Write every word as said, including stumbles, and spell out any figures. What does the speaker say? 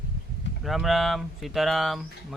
Ram Ram Sitaram.